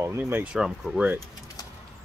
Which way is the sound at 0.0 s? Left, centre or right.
Right.